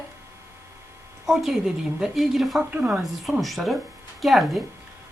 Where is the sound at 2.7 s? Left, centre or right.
Centre.